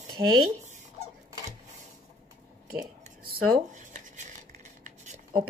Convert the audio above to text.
Okay, so open.